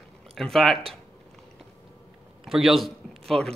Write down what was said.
In fact, for those